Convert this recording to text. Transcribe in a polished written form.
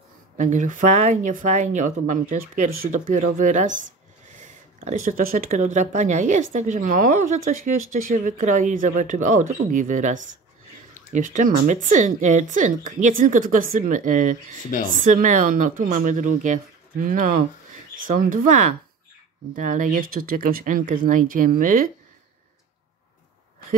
Także fajnie, fajnie. O, tu mamy też pierwszy dopiero wyraz. Ale jeszcze troszeczkę do drapania jest, także może coś jeszcze się wykroi. Zobaczymy. O, drugi wyraz. Jeszcze mamy cynk. Nie cynk, tylko Symeon. Symeon. No, tu mamy drugie. No, są dwa. Dalej jeszcze tu jakąś enkę znajdziemy.